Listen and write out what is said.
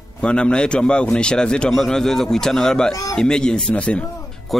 Kwa namna yetu ambayo kuna ishara zetu ambazo tunaweza kuitana labda emergency tunasema. Kwa